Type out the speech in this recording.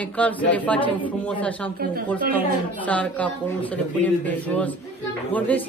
Cald, să le facem frumos așa într-un colț ca un țarc acolo, să le punem pe jos. Vorbesc.